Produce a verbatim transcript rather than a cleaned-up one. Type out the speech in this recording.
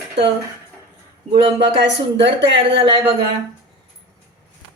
तर गुळंबा काय सुंदर तयार झालाय बघा.